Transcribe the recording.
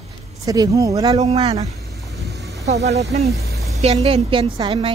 สิได้ฮู้เวลาลงมานะ เพราะว่ารถมันเปลี่ยนเลนเปลี่ยนสายใหม่